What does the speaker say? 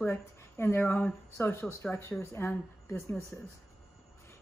In their own social structures and businesses.